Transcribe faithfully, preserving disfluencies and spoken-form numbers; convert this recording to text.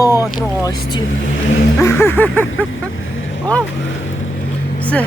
О, здрасте. О, все.